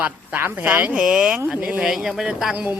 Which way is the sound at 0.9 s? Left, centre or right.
Centre.